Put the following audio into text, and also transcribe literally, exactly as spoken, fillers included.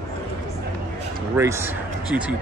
Race G T.